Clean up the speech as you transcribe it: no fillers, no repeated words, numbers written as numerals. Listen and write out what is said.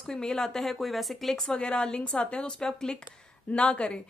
कोई मेल आता है, कोई वैसे क्लिक्स वगैरह लिंक्स आते हैं, तो उस पर आप क्लिक ना करें।